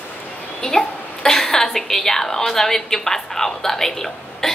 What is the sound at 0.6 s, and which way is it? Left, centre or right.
A woman's voice, centre.